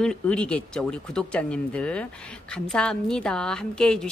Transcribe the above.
의리겠죠. 우리 구독자님들 감사합니다. 함께 해주신.